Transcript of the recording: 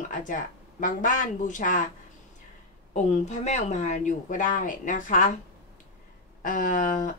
อาจจะบางบ้านบูชา องค์พระแม่อุมาอยู่ก็ได้นะคะ